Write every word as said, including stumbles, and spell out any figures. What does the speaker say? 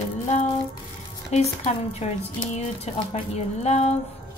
Love. Who is coming towards you to offer you love?